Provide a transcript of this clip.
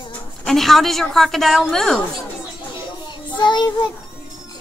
And how does your crocodile move? So he put.